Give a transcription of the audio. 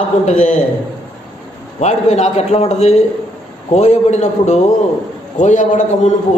ఆకు ఉంటుంది. వాడిపోయిన ఆకు ఎట్లా ఉంటుంది? కోయబడినప్పుడు, కోయబడక మునుపు.